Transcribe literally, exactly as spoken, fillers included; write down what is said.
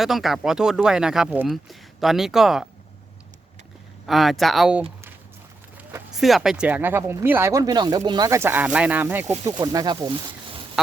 ต้องกราบขอโทษด้วยนะครับผมตอนนี้ก็ อ่าจะเอา เสื้อไปแจกนะครับผมมีหลายคนพี่น้องเดี๋ยวบุมน้อยก็จะอ่านรายนามให้ครบทุกคนนะครับผม